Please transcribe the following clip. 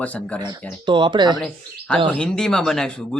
પસંદ કરે અત્યારે. તો આપણે હા, તો હિન્દીમાં બનાવીશું.